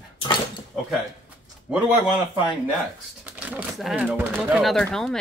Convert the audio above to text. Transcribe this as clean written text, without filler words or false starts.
Okay, what do I want to find next? What's that? I don't even know where to go. Look, another helmet.